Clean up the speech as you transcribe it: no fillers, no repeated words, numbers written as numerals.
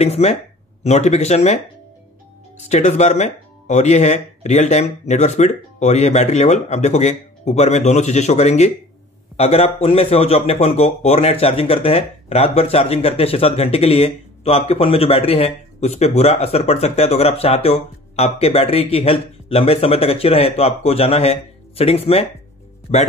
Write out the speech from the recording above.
में, नोटिफिकेशन में, status bar में, और ये है real time network speed और ये है बैटरी लेवल। आप देखोगे ऊपर में दोनों चीजें शो करेंगी। अगर आप उनमें से हो जो अपने फोन को ओवरनाइट चार्जिंग करते हैं, रात भर चार्जिंग करते हैं 6-7 घंटे के लिए, तो आपके फोन में जो बैटरी है उस पर बुरा असर पड़ सकता है। तो अगर आप चाहते हो आपके बैटरी की हेल्थ लंबे समय तक अच्छी रहे तो आपको जाना है सेटिंग्स में, बैटरी।